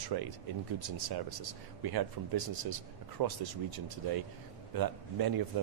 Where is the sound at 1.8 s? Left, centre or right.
Right.